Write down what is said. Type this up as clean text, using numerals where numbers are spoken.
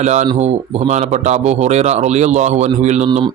അൻഹു ബഹുമാനപ്പെട്ട അബൂ ഹുറൈറ റളിയല്ലാഹു അൻഹുവിൽ നിന്നും.